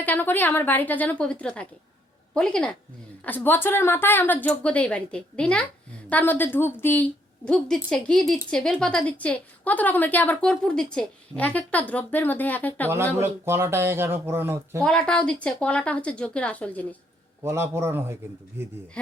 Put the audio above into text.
কেন করি? আমার বাড়িটা যেন পবিত্র থাকে, বলি কি না? আর বছরের মাথায় আমরা যজ্ঞ দেই বাড়িতে, দিই না? তার মধ্যে ধূপ দিই, ধূপ দিচ্ছে, ঘি দিচ্ছে, বেলপাতা দিচ্ছে, কত রকমের, কি আবার কর্পূর দিচ্ছে। এক একটা দ্রব্যের মধ্যে এক একটা গুণাবলী। কলাটা এগারো পোড়ানো হচ্ছে। কলাটাও দিচ্ছে, কলাটা হচ্ছে যজ্ঞের আসল জিনিস। কলা পোড়ানো হয় কিন্তু ঘি দিয়ে।